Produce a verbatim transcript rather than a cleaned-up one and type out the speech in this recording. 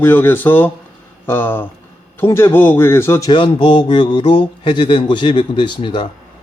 구역에서 어, 통제보호구역에서 제한보호구역으로 해제된 곳이 몇 군데 있습니다.